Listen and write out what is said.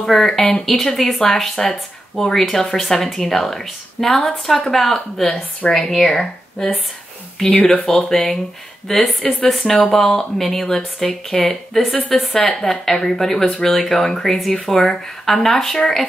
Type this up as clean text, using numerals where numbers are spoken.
And each of these lash sets will retail for $17. Now let's talk about this right here. This beautiful thing. This is the Snowball Mini Lipstick Kit. This is the set that everybody was really going crazy for. I'm not sure if